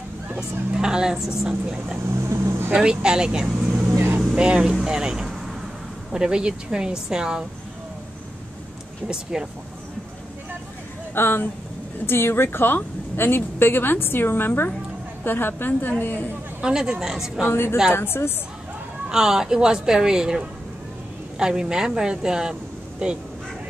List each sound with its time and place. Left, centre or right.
0.4 s a woman's voice: centre
2.1 s speech: right
2.7 s a woman's voice: centre
3.7 s vehicle: right
4.4 s a woman's voice: centre
4.8 s vehicle: centre
6.1 s a woman's voice: centre
9.0 s a woman's voice: centre
11.1 s a woman's voice: left
16.6 s a woman's voice: centre
17.5 s a woman's voice: left
19.0 s a woman's voice: centre